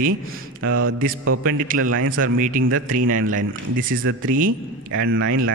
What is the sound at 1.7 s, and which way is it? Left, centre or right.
Speech, right.